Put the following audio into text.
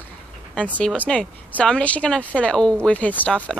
and see what's new. So I'm literally going to fill it all with his stuff and